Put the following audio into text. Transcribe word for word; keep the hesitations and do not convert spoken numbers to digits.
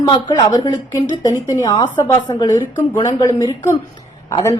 ஆன்மாக்கள் அவர்களுக்கென்று தனித்தனி ஆசபாசங்கள் இருக்கும், குணங்களும் இருக்கும். அதன்.